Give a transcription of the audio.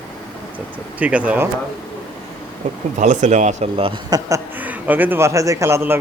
আচ্ছা আচ্ছা, ঠিক আছে বাবা। ও খুব ভালো ছেলে মাশাআল্লাহ। ও কিন্তু বাসায় যে খেলাধুলা।